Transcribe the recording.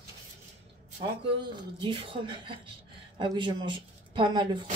Encore du fromage. Ah oui, je mange pas mal de fromage.